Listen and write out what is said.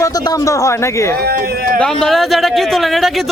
তো দাম দর হয় নাকি? দাম দর এটা কি তোলেন? এটা কি?